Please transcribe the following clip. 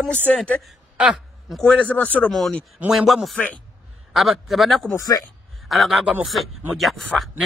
Sente, nkuweerezebwa Solomoni, mwembwa mufe, abanaku mufe, abagagwa mufe, mujja kufa.